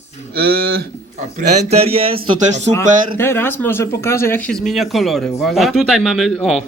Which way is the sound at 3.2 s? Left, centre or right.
Centre.